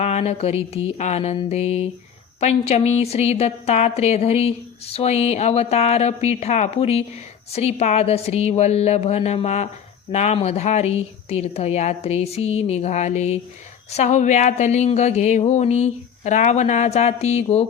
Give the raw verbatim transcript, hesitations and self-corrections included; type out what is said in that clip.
पान करीती आनंदे. पंचमी श्री दत्तात्रेय धरी स्वयं अवतार पीठापुरी श्रीपाद श्री वल्लभनमा नामधारी तीर्थयात्रेसी निघाले. सहाव्यात लिंग घेऊनी रावणा जाती गो.